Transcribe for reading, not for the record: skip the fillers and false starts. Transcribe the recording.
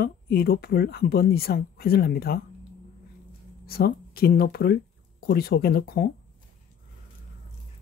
이 로프를 한 번 이상 회전합니다. 그래서 긴 로프를 고리 속에 넣고.